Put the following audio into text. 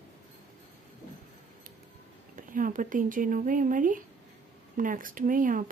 तो यहाँ पर 3 चेन हो गई हमारी। नेक्स्ट में यहाँ।